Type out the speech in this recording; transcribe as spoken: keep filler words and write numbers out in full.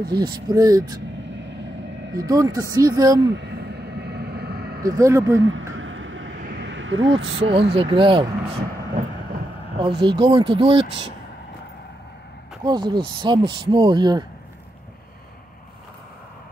They spread. You don't see them developing roots on the ground. Are they going to do it? Because there is some snow here.